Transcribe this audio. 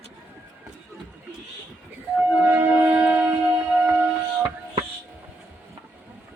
(no speech)